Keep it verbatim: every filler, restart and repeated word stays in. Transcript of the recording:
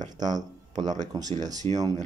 Libertad, por la reconciliación, el